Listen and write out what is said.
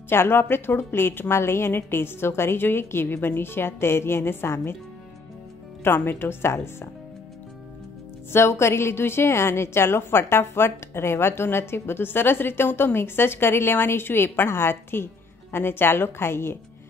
ચાલો આપણે થોડું પ્લેટમાં લઈ અને ટેસ્ટ તો કરી જોઈએ કેવી બની છે આ તૈરી અને સામે ટોમેટો સાલસા. સર્વ કરી લીધું છે અને ચાલો ફટાફટ, રહેવાતું નથી, બધું સરસ રીતે હું તો મિક્સ જ કરી લેવાની છું, એ પણ હાથથી. અને ચાલો ખાઈએ.